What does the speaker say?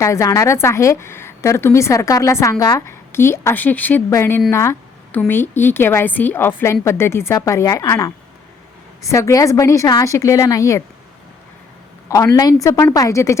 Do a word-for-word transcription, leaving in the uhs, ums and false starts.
जाणारच आहे. तर तुम्ही सरकारला सांगा की अशिक्षित बहिणींना तुम्ही ई के Y C offline पद्धतीचा पर्याय आणा. सगळ्याच बहिणी शाळा शिकलेल्या नाही आहेत. ऑनलाईनचं पण पाहिजे. त्याच्या.